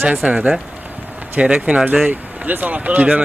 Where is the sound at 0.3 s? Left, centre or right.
Centre.